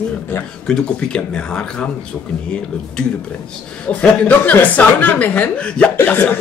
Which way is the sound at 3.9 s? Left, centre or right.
Centre.